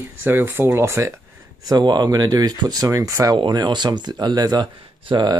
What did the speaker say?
So he'll fall off it. So what I'm going to do is put something felt on it or something, a leather, so.